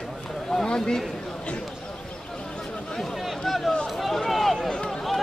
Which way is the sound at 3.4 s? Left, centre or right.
Centre.